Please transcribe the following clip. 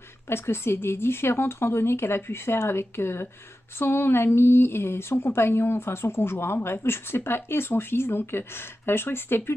Parce que c'est des différentes randonnées qu'elle a pu faire avec son ami et son compagnon, enfin son conjoint, bref, je sais pas, et son fils. Donc je trouvais que c'était